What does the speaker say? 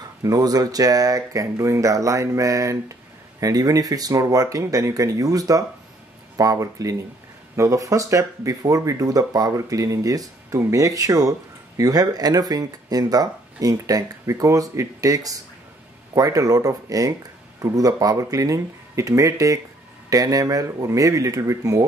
nozzle check and doing the alignment, and even if it's not working, then you can use the power cleaning. Now the first step before we do the power cleaning is to make sure you have enough ink in the ink tank, because it takes quite a lot of ink to do the power cleaning. It may take 10 ml or maybe a little bit more.